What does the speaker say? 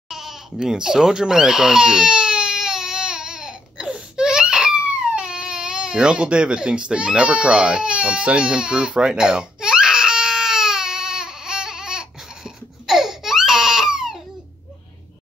Being so dramatic, aren't you? Your Uncle David thinks that you never cry. I'm sending him proof right now.